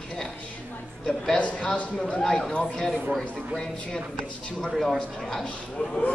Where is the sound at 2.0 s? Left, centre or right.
Centre.